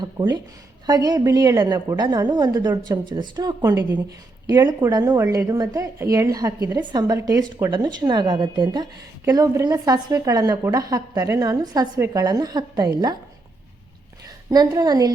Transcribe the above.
ಹಾಕ್ಕೊಳ್ಳಿ. ಹಾಗೆ ಬಿಳಿ ಎಳ್ಳನ್ನು ಕೂಡ ನಾನು ಒಂದು ದೊಡ್ಡ ಚಮಚದಷ್ಟು ಹಾಕ್ಕೊಂಡಿದ್ದೀನಿ. ಎಳ್ಳು ಕೂಡ ಒಳ್ಳೆಯದು, ಮತ್ತು ಎಳ್ಳು ಹಾಕಿದರೆ ಸಾಂಬಾರು ಟೇಸ್ಟ್ ಕೂಡ ಚೆನ್ನಾಗಾಗುತ್ತೆ ಅಂತ. ಕೆಲವೊಬ್ಬರೆಲ್ಲ ಸಾಸಿವೆ ಕಾಳನ್ನು ಕೂಡ ಹಾಕ್ತಾರೆ, ನಾನು ಸಾಸಿವೆ ಕಾಳನ್ನು ಹಾಕ್ತಾಯಿಲ್ಲ. ನಂತರ ನಾನಿಲ್ಲಿ